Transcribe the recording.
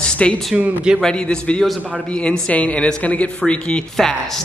Stay tuned, get ready. This video is about to be insane and it's gonna get freaky fast.